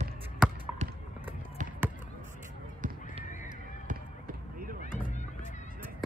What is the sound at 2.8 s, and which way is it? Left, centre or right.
Neigh, right.